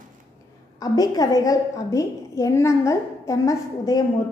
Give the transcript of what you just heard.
அபி கதைகள் அபி, எண்ணங்கள் MS Udayamoorthy.